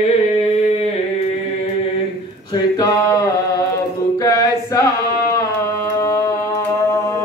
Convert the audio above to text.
खिताब कैसा।